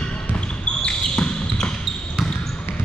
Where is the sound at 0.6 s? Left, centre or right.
Left.